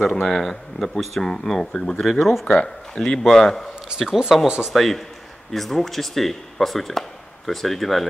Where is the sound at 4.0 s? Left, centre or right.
Centre.